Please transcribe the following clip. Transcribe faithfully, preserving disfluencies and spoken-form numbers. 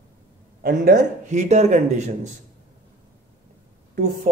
under heater conditions to